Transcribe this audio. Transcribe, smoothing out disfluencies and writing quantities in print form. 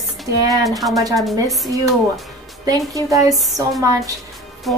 Understand how much I miss you. Thank you guys so much.